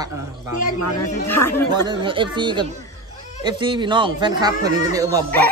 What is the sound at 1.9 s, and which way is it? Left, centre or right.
Speech, centre.